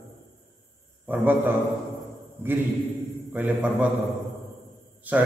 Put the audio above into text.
ପର୍ବତ, ଗିରି କହିଲେ ପର୍ବତ।